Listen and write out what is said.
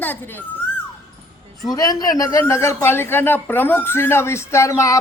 જ રહે છે. સુરેન્દ્રનગર નગરપાલિકાના પ્રમુખશ્રીના વિસ્તારમાં આ.